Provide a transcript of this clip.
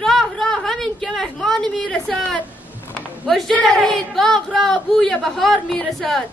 راه را همین که مهمان می‌رسد، مژده دهید باغ را بوی بهار می‌رسد.